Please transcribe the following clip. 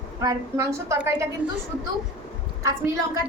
আর মাংসের তরকারিটা কিন্তু শুধু কাশ্মীরি লঙ্কা।